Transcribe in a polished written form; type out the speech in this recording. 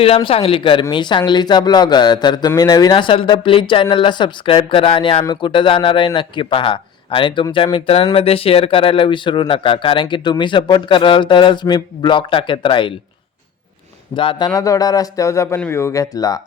श्रीराम सांगलीकर, मी सांगलीचा ब्लॉगर. तर तुम्ही नवीन असाल तर प्लीज चॅनलला सबस्क्राईब करा आणि आम्ही कुठं जाणार आहे नक्की पहा आणि तुमच्या मित्रांमध्ये शेअर करायला विसरू नका, कारण की तुम्ही सपोर्ट कराल तरच मी ब्लॉग टाकत राहील. जाताना थोडा रस्त्यावरचा पण व्ह्यू घेतला.